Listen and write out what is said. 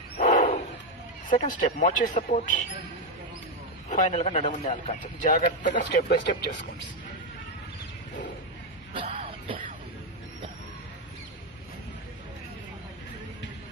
Second step మోచేయి support. ఫైనల్గా నడుము నేల కాంచ. జాగ్రత్తగా step by step చేసుకోండి.